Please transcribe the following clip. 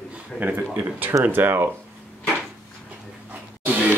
And if it turns out to be